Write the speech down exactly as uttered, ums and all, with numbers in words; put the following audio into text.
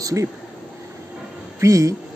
Slip. P.